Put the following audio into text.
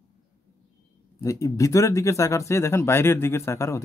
ভিতরের দিকের চাকার চেয়ে দেখেন বাইরের দিকের চাকার।